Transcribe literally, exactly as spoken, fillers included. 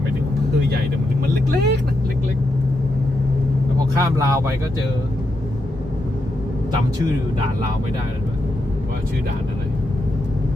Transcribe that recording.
หมายถึงอำเภอใหญ่แต่มันมันเล็กๆนะเล็กๆ แล้วพอข้ามลาวไปก็เจอ จำชื่อด่านลาวไม่ได้แล้วด้วย ว่าชื่อด่านอะไร